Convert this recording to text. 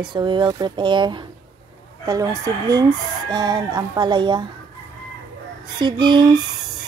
So we will prepare talong seedlings and ampalaya seedlings.